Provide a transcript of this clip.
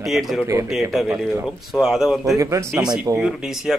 28028 வெளியே வரும். ஸோ அதை வந்து ஓகே ஃப்ரெண்ட்ஸ், நம்ம இப்போ பியூர் டிசியாக.